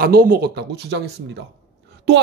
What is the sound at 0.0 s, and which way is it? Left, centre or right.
Speech, right.